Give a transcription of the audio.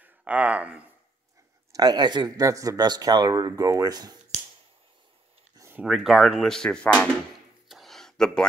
I think that's the best caliber to go with, regardless if the